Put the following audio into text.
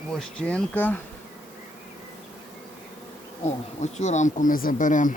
Вощинка. О, оцю рамку ми заберемо.